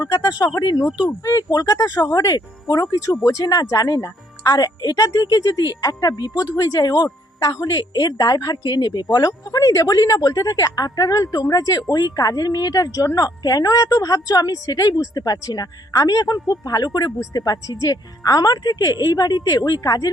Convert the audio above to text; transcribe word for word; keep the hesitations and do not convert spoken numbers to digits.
কলকাতা শহরে নতুন, এই কলকাতা শহরের কোনো কিছু বোঝে না, জানে না। আর এটা থেকে যদি একটা বিপদ হয়ে যায় ওর, তাহলে এর দায়ভার কে নেবে বলো? তখনই দেবলীনা বলতে থাকে, আফটার অল তোমরা যে ওই কাজের মেয়েটার জন্য কেন এত ভাবছো আমি সেটাই বুঝতে পারছি না। আমি এখন খুব ভালো করে বুঝতে পারছি যে আমার থেকে এই বাড়িতে ওই কাজের